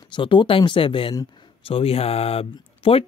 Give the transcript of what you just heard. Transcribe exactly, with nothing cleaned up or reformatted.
So two times seven, so we have forty.